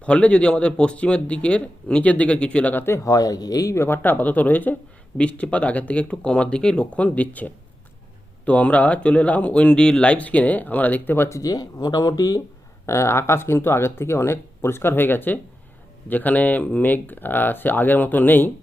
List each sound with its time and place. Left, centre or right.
0.0 s speech: centre
2.7 s speech: left
3.0 s speech: left
3.8 s speech: left
11.3 s speech: left
12.8 s speech: left